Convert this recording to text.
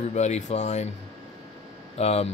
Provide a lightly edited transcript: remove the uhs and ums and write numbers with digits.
Everybody fine.